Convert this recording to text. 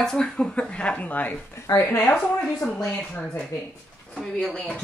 That's where we're at in life. All right, and I also want to do some lanterns, I think. So maybe a lantern.